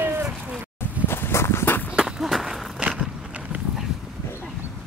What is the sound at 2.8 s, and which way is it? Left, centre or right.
Vehicle, right.